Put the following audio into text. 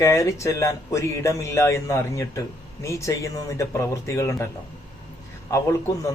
കയറി ചെല്ലാൻ ഒരു ഇടമില്ല എന്നറിഞ്ഞിട്ട് നീ ചെയ്യുന്ന നിന്റെ പ്രവൃത്തികളുണ്ടല്ലോ, അവൾക്കും.